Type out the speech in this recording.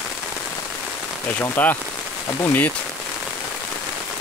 O feijão tá bonito.